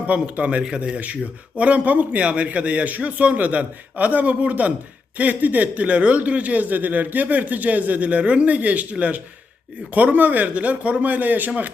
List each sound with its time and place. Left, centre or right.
0.1 s a man's voice: right